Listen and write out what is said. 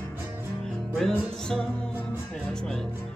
Well, the sun. Yeah, that's not it.